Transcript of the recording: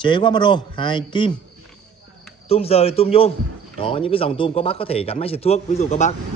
Chế Wamaro hai kim, tum rời tum nhôm. Đó, những cái dòng tum các bác có thể gắn máy xịt thuốc. Ví dụ các bác.